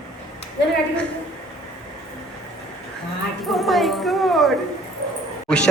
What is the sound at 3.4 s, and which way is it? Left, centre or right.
A woman's voice, centre.